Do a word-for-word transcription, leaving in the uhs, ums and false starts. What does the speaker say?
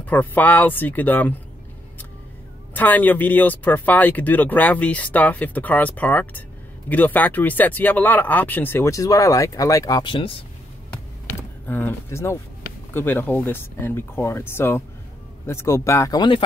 Per file, so you could um, time your videos per file. You could do the gravity stuff if the car's parked. You could do a factory reset. So you have a lot of options here, which is what I like. I like options. Um, there's no good way to hold this and record. So let's go back. I wonder if I